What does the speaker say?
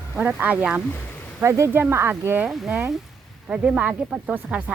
Wara't ayam. Pwede dyan maagi, Neng? Pwede maagi paadto sa karsada.